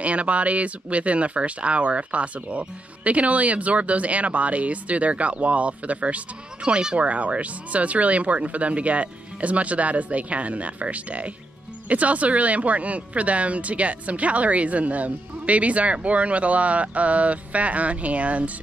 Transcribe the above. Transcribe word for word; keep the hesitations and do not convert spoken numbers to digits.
antibodies within the first hour if possible. They can only absorb those antibodies through their gut wall for the first twenty-four hours. So it's really important for them to get as much of that as they can in that first day. It's also really important for them to get some calories in them. Babies aren't born with a lot of fat on hand.